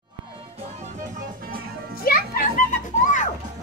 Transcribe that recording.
Jump over the pool!